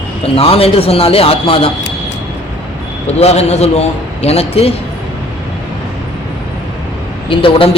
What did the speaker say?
இப்போ நாம் என்று சொன்னாலே ஆத்மா தான். பொதுவாக என்ன சொல்லுவோம்? எனக்கு இந்த உடம்பு.